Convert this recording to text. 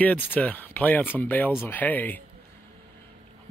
Kids to play on some bales of hay.